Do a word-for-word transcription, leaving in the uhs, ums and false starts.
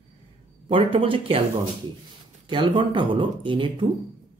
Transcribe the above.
পরেরটা বলছে ক্যালগন কি? ক্যালগনটা হলো N A two.